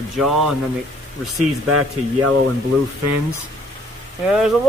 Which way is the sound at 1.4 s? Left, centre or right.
Right.